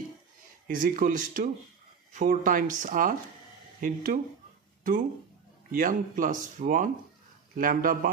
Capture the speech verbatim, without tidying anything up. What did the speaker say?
Is equals to four times R into two n plus one lambda by.